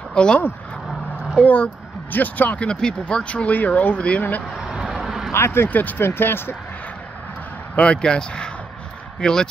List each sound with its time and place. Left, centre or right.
0.1 s speech: centre
1.4 s speech: left
2.7 s speech: centre
4.6 s vehicle: centre
5.3 s speech: left
5.7 s speech: left
7.7 s speech: centre